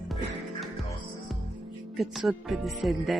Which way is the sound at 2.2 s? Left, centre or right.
Centre.